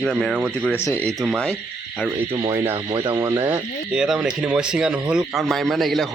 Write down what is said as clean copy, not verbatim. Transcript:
কিবা মেৰামতি কৰি আছে। এইটো মাই আৰু এইটো মইনা। মই তাৰমানে এই তাৰমানে এইখিনি মই ছিঙা নহ'ল, কাৰণ মাই মানে এইগিলা।